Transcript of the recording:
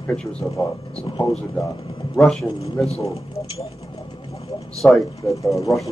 Pictures of a supposed Russian missile site that the Russians.